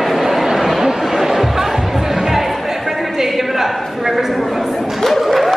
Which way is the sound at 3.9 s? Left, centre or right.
Centre.